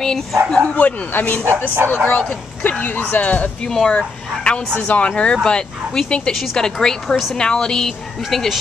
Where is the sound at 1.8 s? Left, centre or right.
Right.